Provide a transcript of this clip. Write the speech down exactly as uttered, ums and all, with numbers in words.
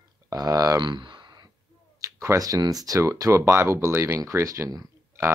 Um, questions to, to a Bible-believing Christian.